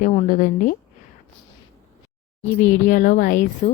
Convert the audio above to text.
ఉండదండి. ఈ వీడియోలో వాయిస్.